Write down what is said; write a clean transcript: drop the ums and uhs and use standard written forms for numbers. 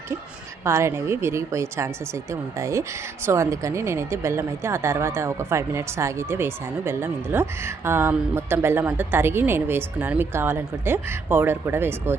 పాలు అనేవి విరిగిపోయే ఛాన్సెస్ అయితే ఉంటాయి. సో అందుకని నేనైతే బెల్లం అయితే ఆ తర్వాత ఒక 5 మినిట్స్ ఆగితే వేసాను బెల్లం. ఇందులో మొత్తం బెల్లం అంతా తరిగి నేను వేసుకున్నాను. మీకు కావాలనుకుంటే పౌడర్ కూడా వేసుకోవచ్చు.